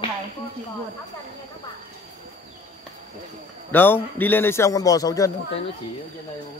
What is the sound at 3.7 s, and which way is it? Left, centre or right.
A man's voice, centre.